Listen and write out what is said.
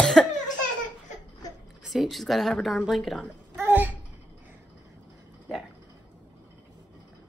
See, she's got to have her darn blanket on. There.